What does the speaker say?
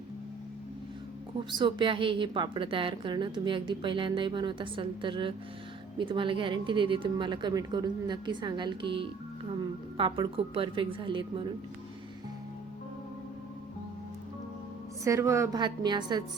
खूप सोपे आहे हे पापड तयार करणं. तुम्ही अगदी पहिल्यांदाही बनवत असाल तर मी तुम्हाला गॅरंटी देते, तुम्ही मला कमेंट करून नक्की सांगाल की पापड खूप परफेक्ट झालेत म्हणून. सर्व भात मी असाच.